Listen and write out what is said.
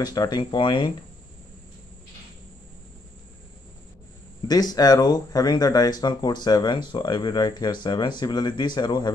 Starting point. This arrow having the directional code 7, so I will write here 7. Similarly, this arrow having